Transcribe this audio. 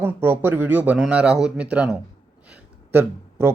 आपण proper video बनवणार आहोत मित्रांनो. तर.